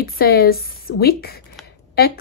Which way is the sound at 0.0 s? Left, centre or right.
Left.